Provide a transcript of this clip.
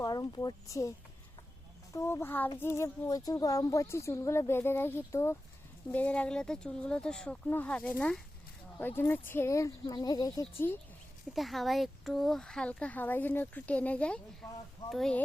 গরম পড়ছে, তো ভাবছি যে প্রচুর গরম পড়ছে, চুলগুলো বেঁধে রাখি। তো বেঁধে রাখলে তো চুলগুলো তো শুকনো হবে না, ওই জন্য ছেড়ে মানে রেখেছি, যাতে হাওয়ায় একটু হালকা হাওয়ায় যেন একটু টেনে যায়। তো।